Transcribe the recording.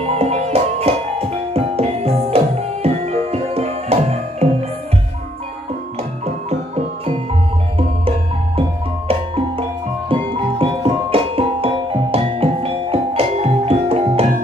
(no speech)